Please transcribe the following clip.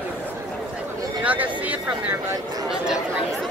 You're not gonna see it from there, bud.